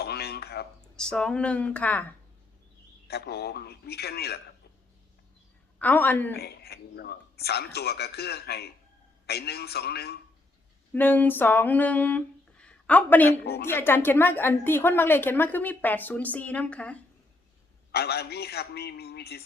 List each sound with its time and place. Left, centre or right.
0.0 s a sound: left
0.9 s speech: centre
3.1 s speech: left
5.8 s a woman's voice: centre
6.3 s speech: left
10.9 s a sound: centre
13.7 s a woman's voice: centre
17.9 s speech: left